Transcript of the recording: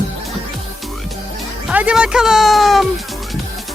Hadi bakalım.